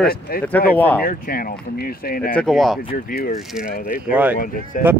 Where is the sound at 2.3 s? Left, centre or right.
Centre.